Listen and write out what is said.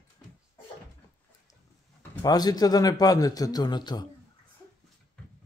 Pazite da ne padnete tu na to.